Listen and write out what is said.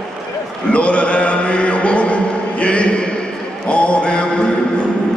Lord, I have me a woman, yeah, on every road.